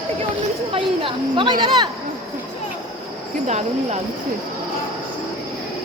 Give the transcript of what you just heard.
থেকে অন্য কিছু হয়ই না। বাবাই দাঁড়া। কি দারুণ লাগছে।